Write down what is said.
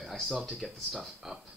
I still have to get the stuff up.